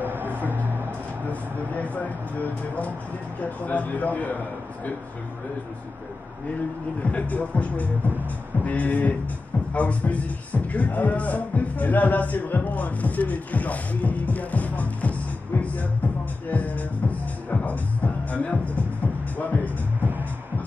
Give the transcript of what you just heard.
De funk. De vieille funk, de vraiment tout début 80. Ça, je l'ai pris parce que je le voulais et je me suis fait. Mais il est bien. Ouais, franchement, il est bien. Mais house music, c'est que des samples de funk. Et là, c'est vraiment, tu sais, les trucs genre We got funk, we got funk, yeah. C'est de la house. Ah merde. Ouais, mais.